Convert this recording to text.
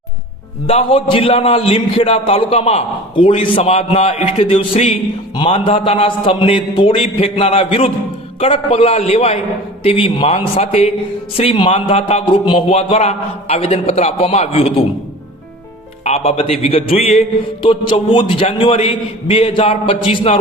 દાહોદ જિલ્લાના લીમખેડા તાલુકામાં કોળી સમાજના ઈષ્ટદેવ શ્રી માંધાતાના સ્તંભને તોડી ફેંકનારા વિરુદ્ધ કડક પગલાં લેવાય તેવી માંગ સાથે શ્રી માંધાતા ગ્રુપ મહુવા દ્વારા આવેદનપત્ર આપવામાં આવ્યું હતું. આ બાબતે વિગત જોઈએ તો 14 જાન્યુઆરી 2025ના.